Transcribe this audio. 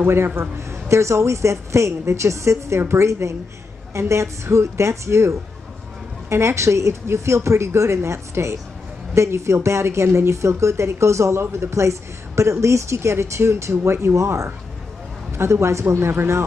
Whatever. There's always that thing that just sits there breathing, and that's you. And actually, if you feel pretty good in that state, then you feel bad again, then you feel good, then it goes all over the place. But at least you get attuned to what you are. Otherwise, we'll never know.